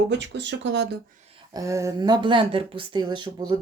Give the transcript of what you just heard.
Коробочку з шоколаду. На блендер пустили, щоб було.